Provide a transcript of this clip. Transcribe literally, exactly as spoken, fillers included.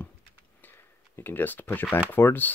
You can just push it backwards.